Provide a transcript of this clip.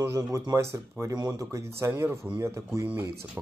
Нужен будет мастер по ремонту кондиционеров, у меня такой имеется.